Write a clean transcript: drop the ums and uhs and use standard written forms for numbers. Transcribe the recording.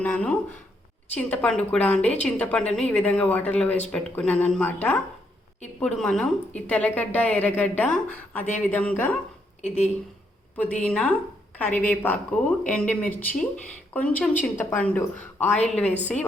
చింతపండు కూడా అండి, చింతపండును ఈ విధంగా వాటర్లో వేసి పెట్టుకున్నాను అనమాట. ఇప్పుడు మనం ఈ తెల్లగడ్డ, ఎర్రగడ్డ, అదేవిధంగా ఇది పుదీనా, కరివేపాకు, ఎండుమిర్చి, కొంచెం చింతపండు ఆయిల్ వేసి.